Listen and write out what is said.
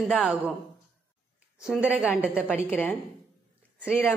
தான் ஆகும். சுந்தரகாண்டத்தை படிக்கிறேன். ஸ்ரீராம.